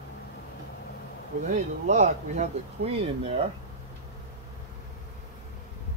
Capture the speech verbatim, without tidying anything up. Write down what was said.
With any luck, we have the queen in there.